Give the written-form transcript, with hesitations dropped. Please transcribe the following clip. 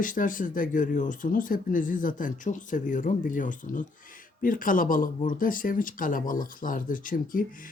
Arkadaşlar, siz de görüyorsunuz. Hepinizi zaten çok seviyorum, biliyorsunuz. Bir kalabalık burada sevinç kalabalıklardır çünkü.